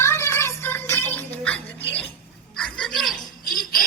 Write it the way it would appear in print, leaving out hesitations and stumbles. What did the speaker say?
వేస్తుంది. అందుకే.